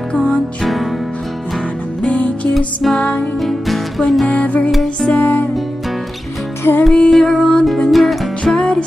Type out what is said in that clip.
Control. Wanna make you smile whenever you're sad. Carry you on when your arthritis.